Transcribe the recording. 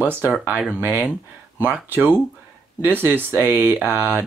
Iron Man Mark II. This is a